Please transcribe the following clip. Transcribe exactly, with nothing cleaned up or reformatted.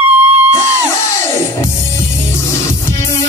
Hey, hey!